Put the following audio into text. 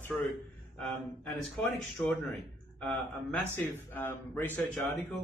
Through, and it's quite extraordinary. A massive research article.